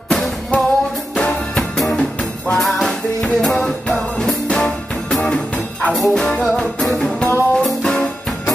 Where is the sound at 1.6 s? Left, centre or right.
Centre.